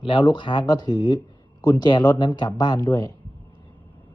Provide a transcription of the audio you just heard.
แล้วลูกค้าก็ถือกุญแจรถนั้นกลับบ้านด้วย